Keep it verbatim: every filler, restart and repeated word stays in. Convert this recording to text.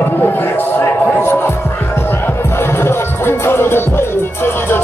We one of the players.